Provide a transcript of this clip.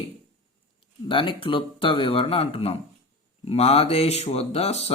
దాన్ని క్లుప్త వివరణ అంటున్నాం. మాదేశ్ వద్ద.